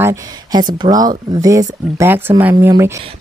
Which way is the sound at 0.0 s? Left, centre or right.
Centre.